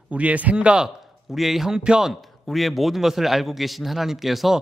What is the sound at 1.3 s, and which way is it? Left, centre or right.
Speech, centre.